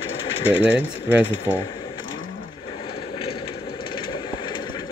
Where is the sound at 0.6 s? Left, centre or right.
Left.